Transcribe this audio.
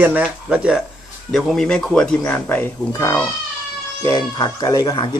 ยนนะก็จะเดี๋ยวคงมีแม่ครัวทีมงานไปหุงข้าว แกงผักอะไรก็หากิน